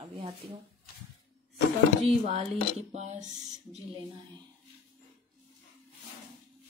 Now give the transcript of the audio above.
अभी आती हूँ सब्जी वाली के पास, सब्जी लेना है।